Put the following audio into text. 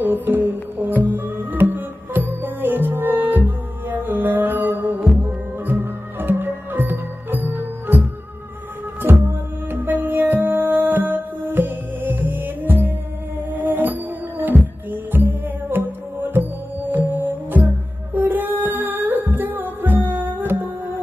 คือคน ได้ชมเพียงเงา จนปัญญาพี่แล้วกิ่งแก้วทูลหัว รักเจ้าเพลอตัว